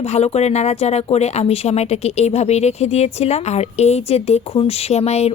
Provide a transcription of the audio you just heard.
ভালো করে নাড়াচাড়া করে আমি সেমাইটাকে এইভাবেই রেখে দিয়েছিলাম। আর এই যে দেখুন সেমাইয়ের